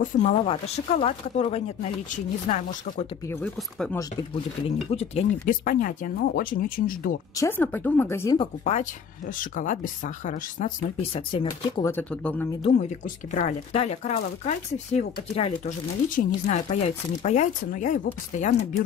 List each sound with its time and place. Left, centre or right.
0.0 s speech: left
3.3 s speech: centre
4.6 s speech: left
7.3 s speech: centre
8.4 s speech: left; by 12.4 s centre
12.6 s speech: left